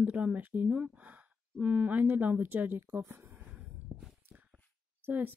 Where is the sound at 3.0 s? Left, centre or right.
Right.